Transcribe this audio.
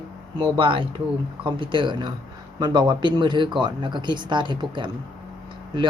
Mobile to Computer เนาะ มันบอกว่าปิดมือถือก่อน แล้วก็คลิก Start ให้โปรแกรม เลือก